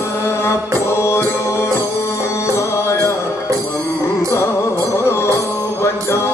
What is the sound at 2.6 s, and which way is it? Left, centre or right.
Music, left.